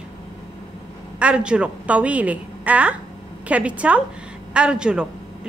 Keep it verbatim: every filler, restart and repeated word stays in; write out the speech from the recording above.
أرجله طويلة A capital، أرجله.